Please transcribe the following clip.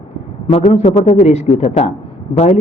મગરનું સફળતાથી રેસ્ક્યુ થતાં ભાયલી.